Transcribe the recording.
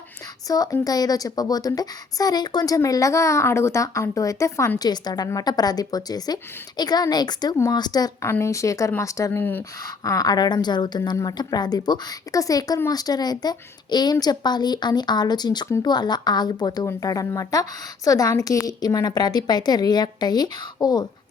So ఇంకా ఏదో చెప్పబోతుంటే సరే కొంచెం మెల్లగా అడుగుతా అంటూ అయితే ఫన్ చేస్తాడనమాట ప్రదీప్ వచ్చేసి. ఇక నెక్స్ట్ మాస్టర్ అని శేఖర్ మాస్టర్ని అడగడం జరుగుతుందనమాట ప్రదీప్. ఇక శేఖర్ మాస్టర్ అయితే ఏం చెప్పాలి అని ఆలోచించుకుంటూ అలా ఆగిపోతూ ఉంటాడనమాట. సో దానికి మన ప్రదీప్ అయితే రియాక్ట్ అయ్యి ఓ.